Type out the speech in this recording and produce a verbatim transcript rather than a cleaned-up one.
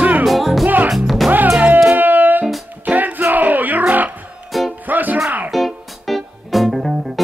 Two, one, oh! Kenzo, you're up. First round.